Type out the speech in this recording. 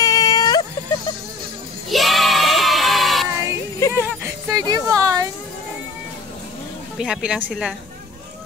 Yeah! Sir Devon! Happy happy lang sila.